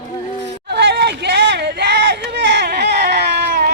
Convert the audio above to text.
আমারে কে দেখবে?